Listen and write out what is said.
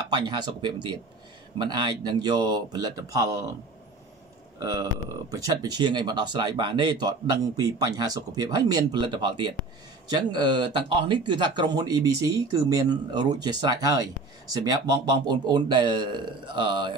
បញ្ហាសុខភាពទៀត มันអាចនឹងយកផលិតផលប្រឆិតប្រឈៀងអីមកដោះស្រាយបានទេ តើដឹងពីបញ្ហាសុខភាពហើយមានផលិតផលទៀត។ អញ្ចឹងទាំងអស់នេះគឺថាក្រុមហ៊ុន EBC គឺមានរួចជាស្រេចហើយសម្រាប់បងប្អូនដែល។